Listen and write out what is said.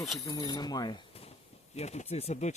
Думаю, немає. Я тут цей садочок.